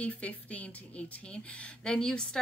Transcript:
15 to 18, then you